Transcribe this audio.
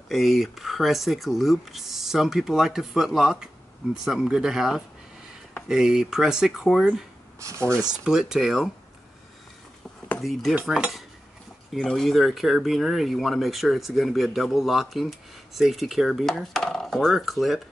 A Prusik loop. Some people like to foot lock, and something good to have. A Prusik cord or a split tail. The different, you know, either a carabiner, you want to make sure it's going to be a double locking safety carabiner, or a clip.